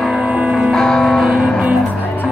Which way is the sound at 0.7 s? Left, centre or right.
Centre.